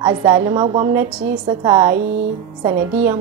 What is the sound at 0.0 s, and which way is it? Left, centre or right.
A woman's voice, centre.